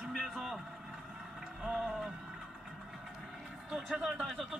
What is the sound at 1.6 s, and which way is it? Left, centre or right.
Speech, centre.